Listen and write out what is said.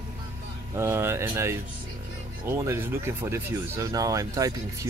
And owner is looking for the fuse. So now I'm typing fuse.